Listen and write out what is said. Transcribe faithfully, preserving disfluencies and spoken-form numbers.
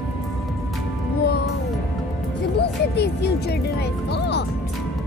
Whoa! Cebu City is huger than I thought.